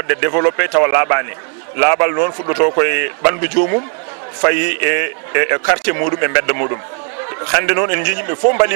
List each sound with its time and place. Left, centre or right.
0.0 s a man's voice: right